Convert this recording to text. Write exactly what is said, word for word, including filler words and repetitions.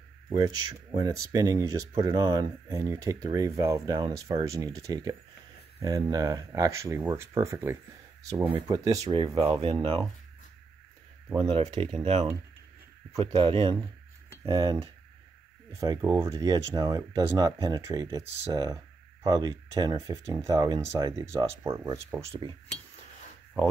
which when it's spinning, you just put it on and you take the rave valve down as far as you need to take it, and uh, actually works perfectly. So when we put this rave valve in now, the one that I've taken down, you put that in, and if I go over to the edge now, it does not penetrate. It's uh, probably ten or fifteen thou inside the exhaust port where it's supposed to be. All